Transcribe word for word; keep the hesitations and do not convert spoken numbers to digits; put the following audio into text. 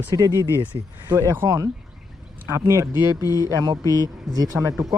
ছিটিয়ে দিয়ে দিয়েছি। তো এখন আপনি DAP, MOP, gypsum একটু কম।